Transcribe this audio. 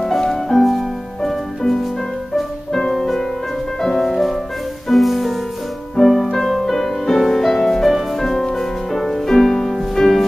(no speech)